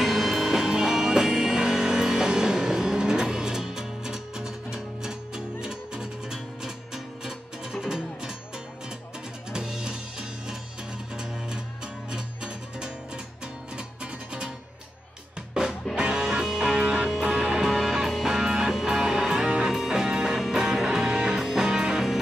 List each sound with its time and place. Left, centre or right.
0.0 s music: centre
9.5 s music: centre
12.1 s music: centre
15.9 s music: centre